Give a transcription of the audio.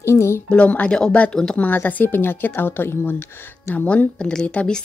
Ini belum ada obat untuk mengatasi penyakit autoimun. Namun, penderita bisa